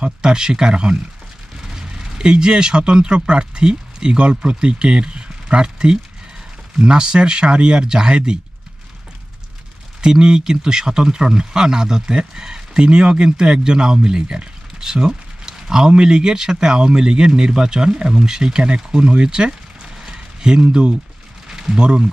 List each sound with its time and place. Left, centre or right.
0.0 s speech: right
10.0 s speech: right
14.8 s a sound: right
15.9 s speech: right
19.8 s clip-clop: right
21.5 s a sound: right
21.8 s speech: right